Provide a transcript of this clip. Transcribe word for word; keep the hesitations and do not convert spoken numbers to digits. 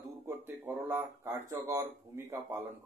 দূর করতে করলা কার্যকর ভূমিকা পালন করে।